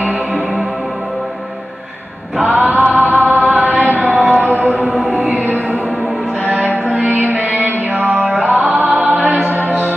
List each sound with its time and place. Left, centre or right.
0.0 s music: right
2.4 s chant: right
4.2 s music: centre
4.5 s music: right
6.4 s music: right